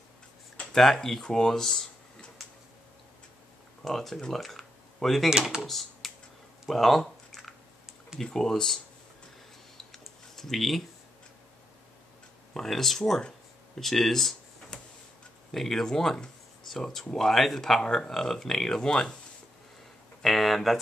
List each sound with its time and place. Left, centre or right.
0.7 s speech: centre
3.8 s speech: centre
4.4 s a sound: centre
5.6 s speech: centre
6.7 s typing: centre
8.2 s speech: centre
9.8 s a sound: centre
12.5 s speech: centre
20.2 s a sound: centre